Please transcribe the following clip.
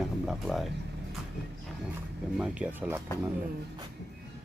นะครับหลากหลาย นะเป็นไม้แกะสลักทั้งนั้นเลย